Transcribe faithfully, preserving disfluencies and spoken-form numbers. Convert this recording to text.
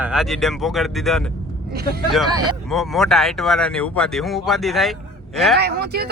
Aji dam પોગાડી દીધા ને. જો મો- મોટા હાઈટ વાળાની ઉપાધિ, હું ઉપાધિ થાય હે? ભાઈ, હું થયું?